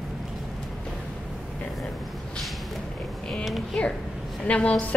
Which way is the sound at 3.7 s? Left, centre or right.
Centre.